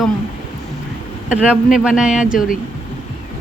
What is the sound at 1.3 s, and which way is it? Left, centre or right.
Speech, centre.